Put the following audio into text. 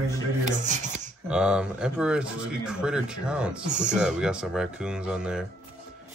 Emperor Tuski Critter Counts. Look at that. We got some raccoons on there.